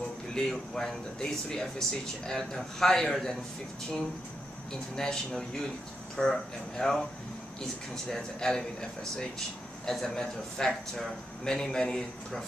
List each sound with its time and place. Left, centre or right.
0.3 s speech: centre
4.9 s speech: centre
9.8 s speech: centre